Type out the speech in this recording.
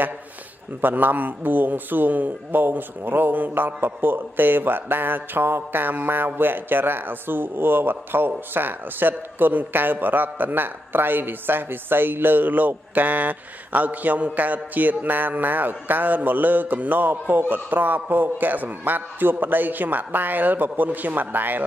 បំណំបួងសួងបងសង្រងដល់ពពួកទេវតាឆកាមាវចរៈសួវត្ថុស័ក្តិសិទ្ធិគុណកែវបរតនត្រ័យវិសេសវិស័យលើលោកកា ឲ្យខ្ញុំកើតជាតិណាណាឲ្យកើតមកលើកំណភោគទ្រភោគសម្បត្តិ ជួបប្តីខ្ញុំអាដែល ប្រពន្ធខ្ញុំអាដែល។